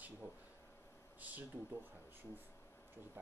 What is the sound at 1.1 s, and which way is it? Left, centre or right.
Speech, right.